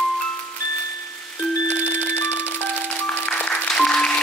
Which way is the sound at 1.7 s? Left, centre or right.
Left.